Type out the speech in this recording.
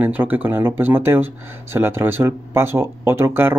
entronque con la López Mateos, se le atravesó el paso otro carro.